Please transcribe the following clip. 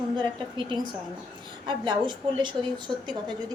সুন্দর একটা ফিটিংস হয় না। আর ব্লাউজ পরলে শরীর, সত্যি কথা, যদি।